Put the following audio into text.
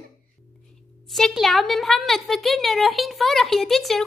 شكل عم محمد فاكرنا رايحين فرح يا teacher.